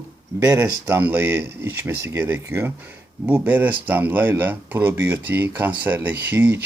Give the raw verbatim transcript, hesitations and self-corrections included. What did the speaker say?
Beres damlayı içmesi gerekiyor. Bu Beres damlayla probiyotiği kanserle hiç